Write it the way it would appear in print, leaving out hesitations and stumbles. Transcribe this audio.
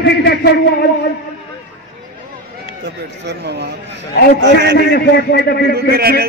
Outstanding effort by the batsman.